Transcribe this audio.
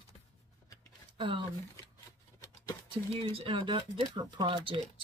To use in a different project.